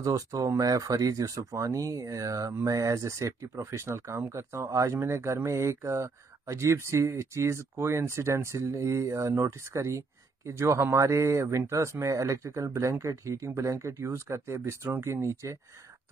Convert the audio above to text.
दोस्तों, मैं फरीद यूसुफवानी, मैं as a safety professional काम करता हूँ। आज मैंने घर में एक अजीब सी चीज़ कोइंसिडेंटली नोटिस करी कि जो हमारे विंटर्स में electrical blanket, heating blanket use करते हैं बिस्तरों के नीचे।